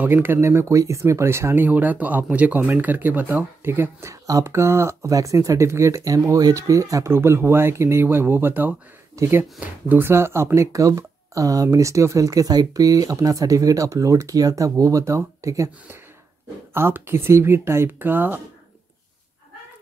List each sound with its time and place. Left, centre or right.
0.0 s speech: right
4.1 s speech: right
7.1 s speech: right
9.2 s speech: right
9.8 s speech: right
16.7 s speech: right